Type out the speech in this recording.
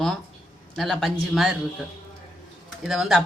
நல்லா பஞ்சு மாதிரி இருக்குது. இதை வந்து.